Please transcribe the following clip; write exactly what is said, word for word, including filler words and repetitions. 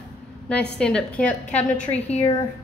Nice stand-up cabinetry here.